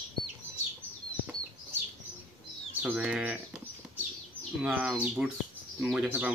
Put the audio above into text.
ᱛᱚᱵᱮ ᱱᱚᱣᱟ ᱵᱩᱴᱥ ᱢᱚᱡᱟ ᱥᱮ ᱵᱟᱝ?